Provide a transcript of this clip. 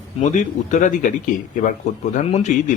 মোদির উত্তরাধিকারীকে এবার খোদ প্রধানমন্ত্রী।